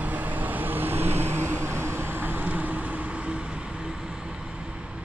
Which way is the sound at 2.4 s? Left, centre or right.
Right.